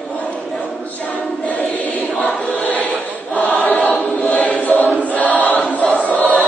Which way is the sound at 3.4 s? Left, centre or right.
Left.